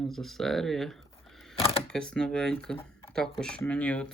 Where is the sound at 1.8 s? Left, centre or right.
Centre.